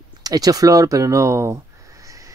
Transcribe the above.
Hecho flor, pero no.